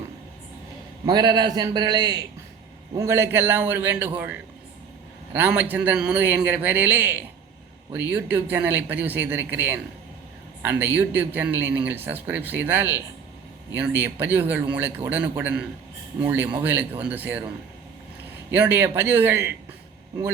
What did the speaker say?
மகர ராசி என்பர்களே, உங்களுக்கெல்லாம் ஒரு வேண்டுகோள். ராமச்சந்திரன் முனுகை என்கிற பெயரிலே ஒரு யூடியூப் சேனலை பதிவு செய்திருக்கிறேன். அந்த யூடியூப் சேனலை நீங்கள் சப்ஸ்கிரைப் செய்தால் என்னுடைய பதிவுகள் உங்களுக்கு உடனுக்குடன் உங்களுடைய மொபைலுக்கு வந்து சேரும். என்னுடைய பதிவுகள் உங்களுக்கு.